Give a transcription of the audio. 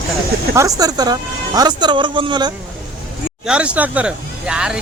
ಹರಿಸ್ತಾ ಇರ್ತಾರ, ಹರಿಸ್ತಾರ ಹೊರಗೆ ಬಂದ್ಮೇಲೆ. ಯಾರು ಇಷ್ಟ ಆಗ್ತಾರೆ? ಯಾರು?